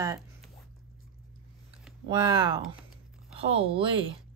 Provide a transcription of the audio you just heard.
Wow. Holy.